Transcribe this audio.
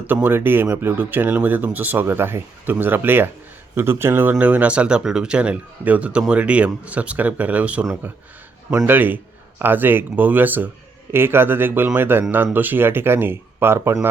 More DM आपल्या YouTube चॅनलमध्ये तुमचं स्वागत आहे. तुम्ही जर आपल्या या यूट्यूब चॅनलवर नवीन असाल तर आपलं YouTube channel Devdatt More DM subscribe करायला विसरू नका. मंडळी, आज एक भव्य असं एक आदत एक बैल मैदान नांदोशी या ठिकाणी पार पडणार.